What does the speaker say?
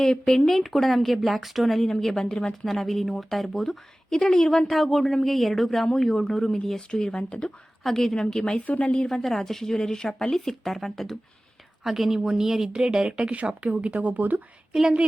Pendant ಕೂಡ ನಮಗೆ black ಸ್ಟೋನಲ್ಲಿ ನಮಗೆ ಬಂದಿರುವಂಥದ್ದನ್ನ ನಾವಿಲ್ಲಿ ನೋಡ್ತಾ ಇರ್ಬೋದು. ಇದರಲ್ಲಿ ಇರುವಂತಹ ಗೋಲ್ಡ್ ನಮಗೆ 2 ಗ್ರಾಮು 700 ಮಿಲಿಯಷ್ಟು ಇರುವಂಥದ್ದು. ಹಾಗೆ ಇದು ನಮಗೆ ಮೈಸೂರಿನಲ್ಲಿ ಇರುವಂಥ ರಾಜಶ್ರೀ ಜ್ಯುವೆಲರಿ ಶಾಪಲ್ಲಿ ಸಿಗ್ತಾ ಇರುವಂಥದ್ದು. ಹಾಗೆ ನೀವು ನಿಯರ್ ಇದ್ದರೆ ಡೈರೆಕ್ಟಾಗಿ ಶಾಪ್ಗೆ ಹೋಗಿ ತಗೋಬೋದು, ಇಲ್ಲಾಂದರೆ.